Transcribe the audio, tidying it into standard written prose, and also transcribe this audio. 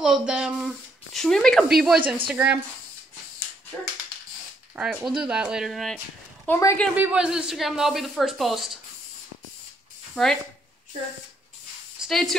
Upload them. Should we make a BBoys Instagram? Sure. Alright, we'll do that later tonight. We're making a B-Boys Instagram. That'll be the first post. Right? Sure. Stay tuned.